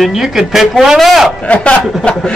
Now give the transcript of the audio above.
And you could pick one up.